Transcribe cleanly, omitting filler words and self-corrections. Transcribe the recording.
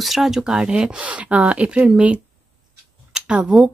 दूसरा जो कार्ड है अप्रैल में वो।